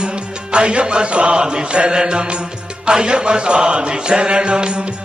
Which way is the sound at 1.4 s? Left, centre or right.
Right.